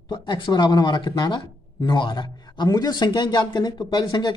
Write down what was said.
तो x बराबर हमारा कितना आ रहा है, 9 आ रहा है। अब मुझे संख्याएं ज्ञात करनी, तो पहली संख्या।